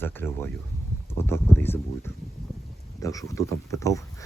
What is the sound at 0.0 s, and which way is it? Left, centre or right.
Speech, centre.